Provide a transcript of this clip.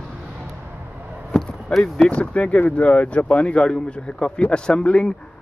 अरे देख सकते हैं कि जापानी गाड़ियों में जो है काफ़ी असेंबलिंग।